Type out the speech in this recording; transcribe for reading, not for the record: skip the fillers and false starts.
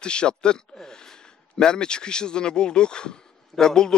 Atış yaptın. Evet. Mermi çıkış hızını bulduk ve bulduk.